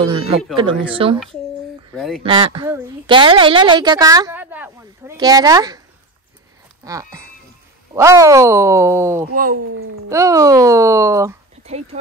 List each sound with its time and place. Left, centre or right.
0.0 s speech: right
2.0 s speech: centre
2.2 s a woman's voice: centre
6.8 s a woman's voice: centre
9.3 s speech: right
10.0 s a woman's voice: centre
11.6 s speech: right